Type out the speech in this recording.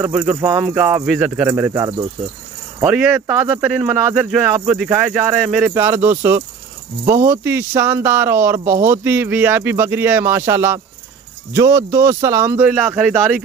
बुलगुर farm का visit करें मेरे प्यारे दोस्तों। और ये ताज़ा तरीन मनाजिर जो है आपको दिखाए जा रहे हैं मेरे प्यारे दोस्तों, बहुत ही शानदार और बहुत ही VIP बकरी है माशाल्लाह। जो दोस्त अल्हम्दुलिल्लाह ख़रीदारी।